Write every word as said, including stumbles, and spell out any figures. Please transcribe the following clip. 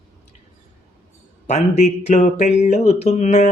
పందిట్లో పెళ్ళవుతున్న.